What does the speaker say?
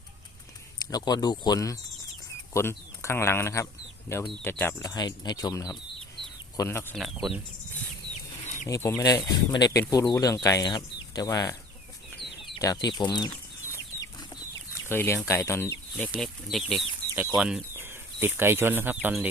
แล้วก็ดูขนข้างหลังนะครับ เดี๋ยวจะจับแล้วให้ชมนะครับ ขนลักษณะขน นี่ผมไม่ได้เป็นผู้รู้เรื่องไก่นะครับ แต่ว่า จากที่ผม เคยเลี้ยงไก่ตอนเล็กๆเด็กๆแต่ก่อน ติดไก่ชนนะครับ ตอนเ